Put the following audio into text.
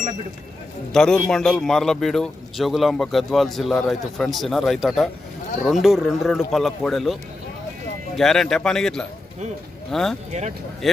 ధరూర్ మండల్, మార్లబీడు, జోగులాంబ గద్వాల్ జిల్లా రైతు ఫ్రెండ్స్. రైతట రెండు రెండు రెండు పళ్ళ కోడెలు. గ్యారంటీ పని గిట్లా? ఏ?